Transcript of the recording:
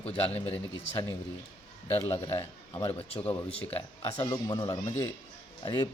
को जालने में रहने की इच्छा नहीं हो रही है, डर लग रहा है, हमारे बच्चों का भविष्य काय, असा लोक म्हणू लागला. म्हणजे अरे.